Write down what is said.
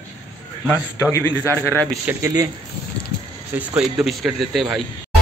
मस्त डॉगी भी इंतज़ार कर रहा है बिस्किट के लिए, तो इसको एक दो बिस्किट देते हैं भाई।